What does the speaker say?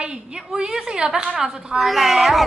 อุ้ย24แล้วเป็นคำถามสุดท้ายแล้ว